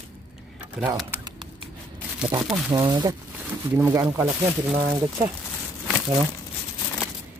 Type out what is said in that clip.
Ito na oh. Matapang, nangangagat. Hindi na magaanong kalaki yan, pero nangangagat siya. Ano?